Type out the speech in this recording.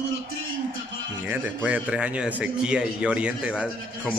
Mira, después de 3 años de sequía y Oriente va como